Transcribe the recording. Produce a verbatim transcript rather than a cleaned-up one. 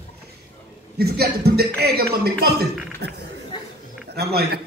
You forgot to put the egg in my McMuffin. And I'm like,